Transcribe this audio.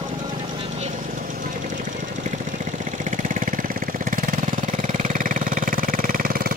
(no speech)